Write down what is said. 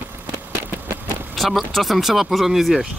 Czasem trzeba porządnie zjeść.